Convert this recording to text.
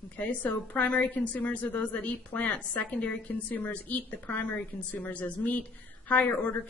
Okay, so primary consumers are those that eat plants. Secondary consumers eat the primary consumers as meat. Higher order